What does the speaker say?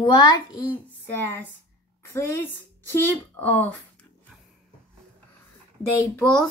What it says, "Please keep off." They both.